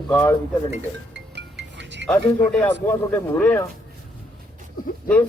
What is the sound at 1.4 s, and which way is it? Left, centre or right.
Music, right.